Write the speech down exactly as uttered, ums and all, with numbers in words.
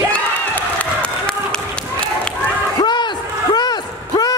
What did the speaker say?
Press! Press! Press!